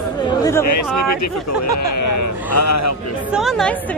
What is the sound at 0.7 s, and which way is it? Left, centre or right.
Speech, left.